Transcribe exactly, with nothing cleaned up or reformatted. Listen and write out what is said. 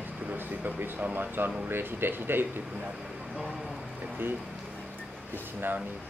Sedulur Sikep iso maca nulis sithik-sithik ya dibenarke. Oh. Jadi disinaoni.